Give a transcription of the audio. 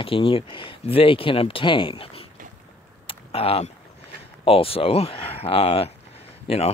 You, they can obtain. Also,